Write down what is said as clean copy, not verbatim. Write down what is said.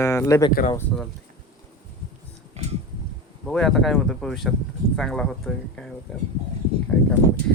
लय बेकार अवस्था झाली. बघूया आता काय होतं भविष्यात, चांगला होतोय काय होतं काय करणार.